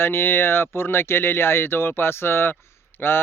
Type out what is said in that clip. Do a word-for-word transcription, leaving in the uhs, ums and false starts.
आणि अ, पूर्ण केलेली आहे. जवळपास अ,